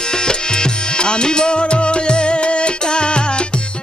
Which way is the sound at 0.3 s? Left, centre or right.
Left.